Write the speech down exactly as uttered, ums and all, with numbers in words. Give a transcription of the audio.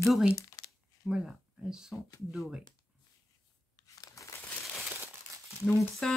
Dorées. Voilà, elles sont dorées. Donc ça,